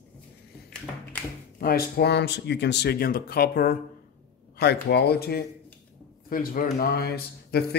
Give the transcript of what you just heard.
Nice clamps. You can see again the copper, high quality, feels very nice. The